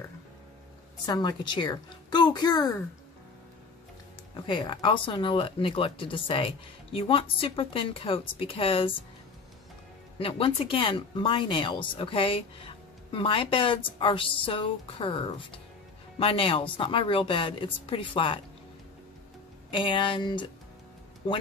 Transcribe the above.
Sound like a cheer. Go cure! Okay, I also neglected to say, you want super thin coats because, now once again, my nails, okay? My beds are so curved. My nails, not my real bed, it's pretty flat. And when